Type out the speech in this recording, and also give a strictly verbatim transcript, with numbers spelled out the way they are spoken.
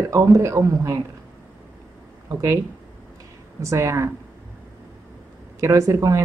Hombre o mujer, ¿ok? O sea, quiero decir con